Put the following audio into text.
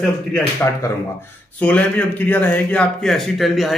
अभिक्रिया स्टार्ट करूंगा। 16वीं अभिक्रिया रहेगी आपकी एसिटल्डिहाइड।